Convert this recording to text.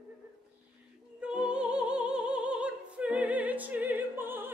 Non feci mai.